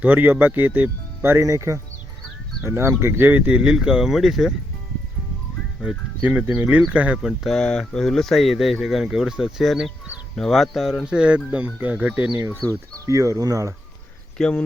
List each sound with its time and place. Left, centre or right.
0.0 s speech: right
1.5 s speech: right
3.0 s speech: right
3.6 s speech: centre
5.8 s speech: right
7.4 s speech: centre
11.0 s speech: centre
12.6 s speech: centre
13.1 s speech: right
14.4 s speech: centre